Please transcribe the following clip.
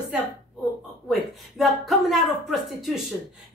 Yourself with. You are coming out of prostitution.